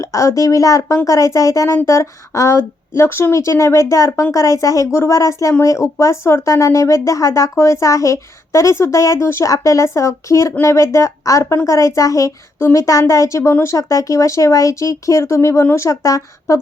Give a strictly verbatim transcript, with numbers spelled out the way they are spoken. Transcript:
देवीला अर्पण करायचं आहे. त्यानंतर लक्ष्मीचे नैवेद्य अर्पण करायचं आहे. गुरुवार असल्यामुळे उपवास सोडताना नैवेद्य हा दाखवायचा आहे. तरीसुद्धा या दिवशी आपल्याला स खीर नैवेद्य अर्पण करायचा आहे. तुम्ही तांदळाची बनवू शकता किंवा शेवाईची खीर तुम्ही बनवू शकता. फक्त.